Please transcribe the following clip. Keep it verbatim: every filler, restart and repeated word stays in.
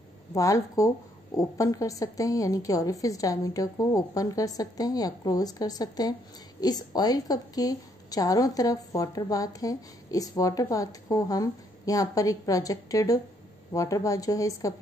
Valve को open कर सकते हैं, यानी कि ऑरिफिस डायमीटर को ओपन कर सकते हैं या क्लोज कर सकते हैं। इस ऑयल कप के चारों तरफ वाटर बाथ है। इस वाटर बाथ को हम यहाँ पर एक projected water bath जो है इसका।